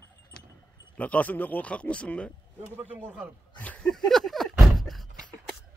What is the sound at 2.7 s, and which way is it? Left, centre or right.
Speech, right.